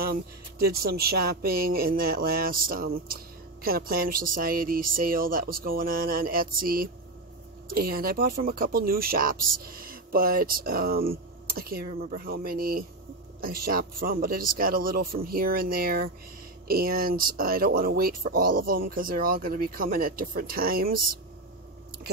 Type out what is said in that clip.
Did some shopping in that last kind of Planner Society sale that was going on on Etsy, and I bought from a couple new shops, but I can't remember how many I shopped from, but I just got a little from here and there, and I don't want to wait for all of them because they're all going to be coming at different times.